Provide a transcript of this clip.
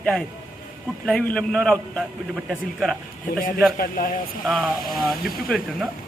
आहेत. कुठलाही विलंब न राहता वीटभट्ट्या सील करा. हे तहसीलदार काढला आहे असं? डेप्युटी कलेक्टरनं.